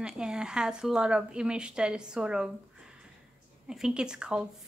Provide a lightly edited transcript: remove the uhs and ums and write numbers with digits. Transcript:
It has a lot of image that is sort of, I think it's called